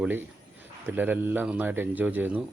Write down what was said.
പിള്ളേരെല്ലാം നന്നായിട്ട് എൻജോയ് ചെയ്യുന്നു.